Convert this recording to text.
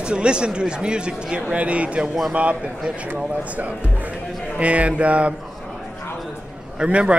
To listen to his music to get ready, to warm up and pitch and all that stuff. And I remember.